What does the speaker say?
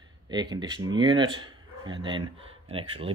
Air conditioning unit, and then an extra living.